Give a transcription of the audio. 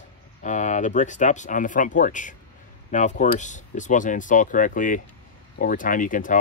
The brick steps on the front porch. Now, of course, this wasn't installed correctly. Over time, you can tell.